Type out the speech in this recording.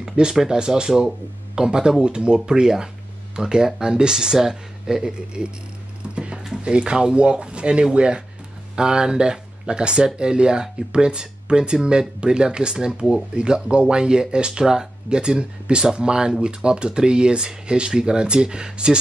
This printer is also compatible with Mopria, okay, and this is it can work anywhere. And like I said earlier, you printing made brilliantly simple. You got 1 year extra, getting peace of mind with up to 3 years HP guarantee, 6